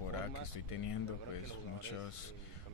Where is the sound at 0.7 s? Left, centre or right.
Left.